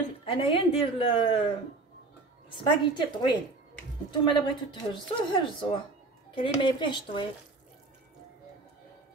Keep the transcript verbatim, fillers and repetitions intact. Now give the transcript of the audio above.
انايا ندير سباغيتي طويل، نتوما الا بغيتو تهرسوه هرسوه، كاين اللي ما يبغيهش طويل.